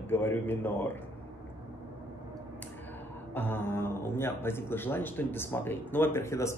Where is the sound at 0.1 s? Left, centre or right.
Centre.